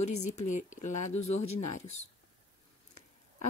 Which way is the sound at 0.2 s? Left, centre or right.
Left.